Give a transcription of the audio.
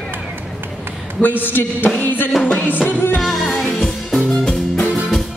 Wasted days and wasted nights.